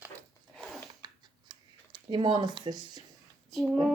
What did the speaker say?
Limon ısır. Limon.